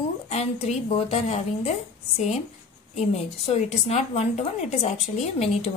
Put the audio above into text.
2 and 3 both are having the same image. So it is not one to one, it is actually a many to one.